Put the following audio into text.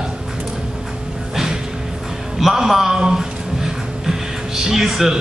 My mom, she used to